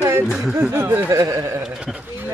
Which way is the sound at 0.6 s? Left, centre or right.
Right.